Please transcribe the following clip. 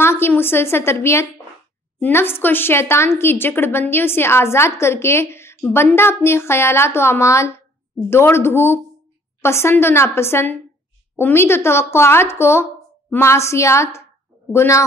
की मुसलसल तरबियत, नफ्स को शैतान की जकड़बंदियों से आज़ाद करके बंदा अपने ख़यालात व अमाल, दौड़ धूप, पसंद व नापसंद, उम्मीद व तवक्कुआत को मासियात, गुनाह।